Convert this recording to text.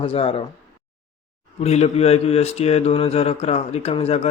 1000. पुढील PYQ STI 2011. रिकामी जागा.